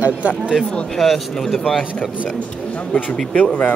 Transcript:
Adaptive personal device concept, which would be built around